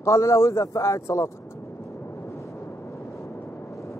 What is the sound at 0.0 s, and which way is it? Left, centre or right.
A man's voice, left.